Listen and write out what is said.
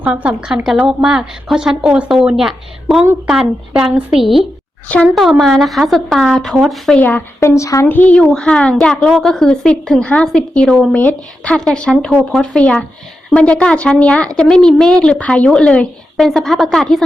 ความสำคัญกับโลกมาก เพราะชั้นโอโซนเนี่ยป้องกันรังสี ชั้นต่อมานะคะสตราโตสเฟียร์เป็นชั้นที่อยู่ห่างจากโลกก็คือ 10-50 กิโลเมตร ถัดจากชั้นโทรโพสเฟียร์บรรยากาศชั้นนี้จะไม่มีเมฆหรือพายุเลย เป็นสภาพอากาศที่ส